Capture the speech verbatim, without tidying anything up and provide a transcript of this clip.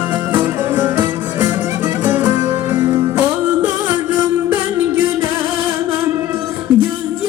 Ağlarım ben gülemem, göz.